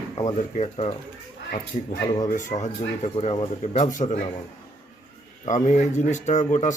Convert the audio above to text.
আমাদেরকে একটা আর্থিক ভালোভাবে সহযোগিতা করে আমাদেরকে ব্যবসাতে নামান। আমি এই জিনিসটা গোটা।